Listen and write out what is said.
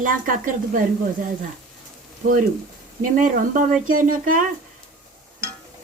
எல்லாம் கக்கிறது பாருங்க, அதுதான் போரும். இனிமேல் ரொம்ப வச்சேனாக்கா.